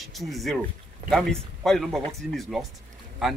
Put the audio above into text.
H20. That means quite a number of oxygen is lost, and